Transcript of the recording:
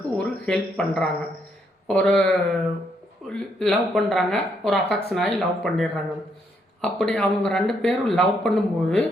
ஒரு ஹெல்ப் பண்ணுறாங்க, ஒரு லவ் பண்ணுறாங்க, ஒரு அஃபெக்ஷன் ஆகி லவ் பண்ணிடுறாங்க. அப்படி அவங்க ரெண்டு பேரும் லவ் பண்ணும்போது.